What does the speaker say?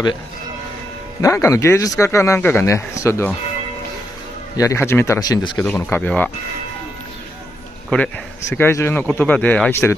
なんかの芸術家かなんかがね、ちょっとやり始めたらしいんですけど、この壁は。これ、世界中の言葉で愛してる。